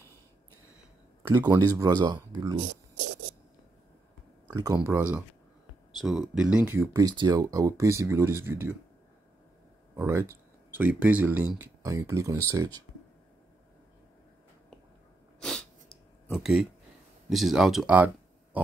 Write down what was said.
Click on this browser below. Click on browser. So the link you paste here, I will paste it below this video. All right, so you paste the link and you click on search. Okay, this is how to add.